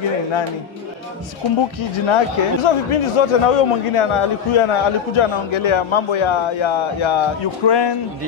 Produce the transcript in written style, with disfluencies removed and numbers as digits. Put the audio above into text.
Ni nani? Sikumbuki jina yake. Hizo vipindi zote, na huyo mwingine alikuja anaongelea mambo ya Ukraine.